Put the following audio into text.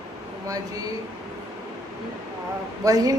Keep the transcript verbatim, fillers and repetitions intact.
माझी अ, बहीण.